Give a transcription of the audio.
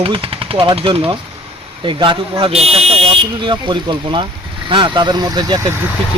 সবুজ করার জন্য এই গাছ উপহার দিয়েছে, একটা অতুলনীয় পরিকল্পনা। হ্যাঁ, তাদের মধ্যে যে একটা যুক্তি।